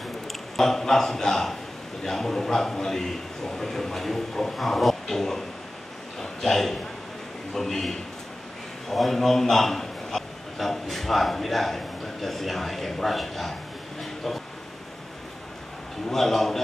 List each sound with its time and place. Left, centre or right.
0.3 s a man's voice: centre
16.1 s a man's voice: centre